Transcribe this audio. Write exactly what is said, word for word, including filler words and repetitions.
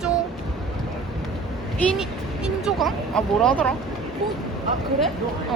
인 인조강? 아, 뭐라 하더라? 아, 그래?